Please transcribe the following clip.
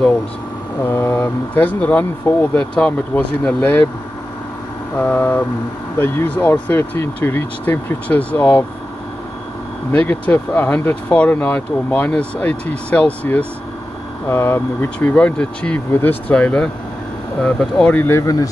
Old. It hasn't run for all that time. It was in a lab. They use R13 to reach temperatures of negative 100 Fahrenheit or minus 80 Celsius, which we won't achieve with this trailer. But R11 is